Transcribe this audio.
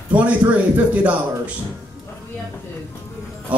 23, $50. What are we up to?